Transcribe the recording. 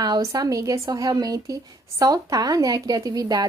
Alça, amiga, é só realmente soltar, né, a criatividade.